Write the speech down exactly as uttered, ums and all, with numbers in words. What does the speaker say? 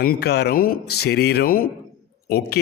అహంకారం, శరీరం ఒకే.